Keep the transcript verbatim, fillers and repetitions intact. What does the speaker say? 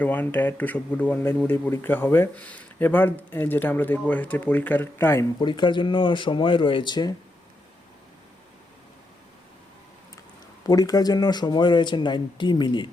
One, tier two সবগুলো online মোডে পরীক্ষা হবে। এবার যেটা আমরা দেখব হচ্ছে পরীক্ষার টাইম। পরীক্ষার জন্য সময় রয়েছে পরীক্ষার জন্য সময় রয়েছে নাইনটি মিনিট।